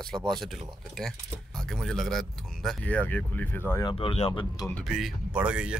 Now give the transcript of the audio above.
फैसलाबाद से डलवा लेते हैं। आगे मुझे लग रहा है धुंध है, ये आगे खुली फिजा यहाँ पे, और यहाँ पे धुंध भी बढ़ गई है।